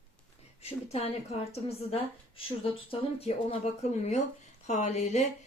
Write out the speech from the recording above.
Şu bir tane kartımızı da şurada tutalım ki ona bakılmıyor haliyle.